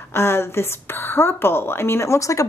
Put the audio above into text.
This purple, I mean, it looks like a